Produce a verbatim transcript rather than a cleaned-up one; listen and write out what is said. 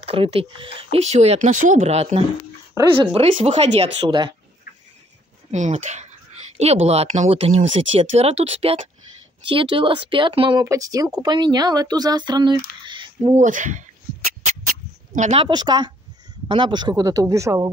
Открытый. И все, я отношу обратно. Рыжик, брысь, выходи отсюда. Вот. И обратно. Вот они уже четверо тут спят. Четверо спят. Мама подстилку поменяла, ту засранную. Вот. Анапушка. Анапушка куда-то убежала.